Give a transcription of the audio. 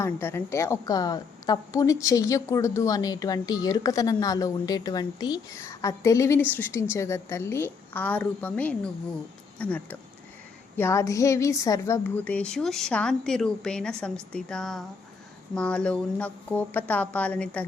అంటారు. అంటే ఒక తప్పుని చెయ్యకూడదు అనేటువంటి ఎరుకతనం నాలో ఉండేటువంటి ఆ తెలివిని సృష్టించే తల్లి, ఆ రూపమే నువ్వు అని అర్థం. యాదేవి సర్వభూతేషు శాంతి రూపేణ సంస్థిత. మాలో ఉన్న కోపతాపాలని.